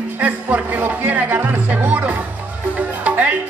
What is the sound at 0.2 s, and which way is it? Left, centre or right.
Speech, right.